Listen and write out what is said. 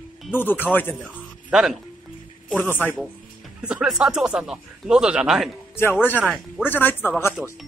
喉乾いてんだよ。誰の？俺の細胞。それ佐藤さんの喉じゃないの？じゃあ俺じゃない。俺じゃないってのは分かってほしい。